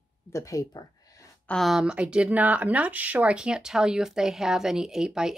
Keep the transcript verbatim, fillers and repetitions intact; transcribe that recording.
the paper. Um, I did not, I'm not sure, I can't tell you if they have any eight by